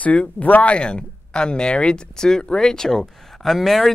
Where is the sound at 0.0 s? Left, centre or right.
Left.